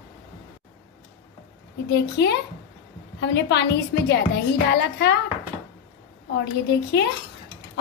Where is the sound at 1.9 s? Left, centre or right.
Left.